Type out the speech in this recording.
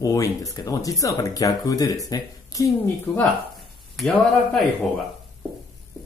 多いんですけども、実はこれ逆でですね、筋肉は柔らかい方が